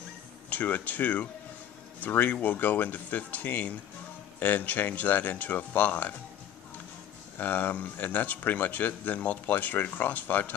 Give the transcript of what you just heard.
To a 2. 3 will go into 15 and change that into a 5. And that's pretty much it. Then multiply straight across. 5 times.